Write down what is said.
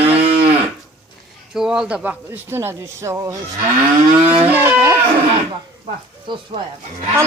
Çuval da bak üstüne düşse o işte. Bizim evde hepsi var bak. Bak tosbaya bak.